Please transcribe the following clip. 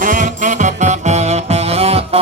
(no speech)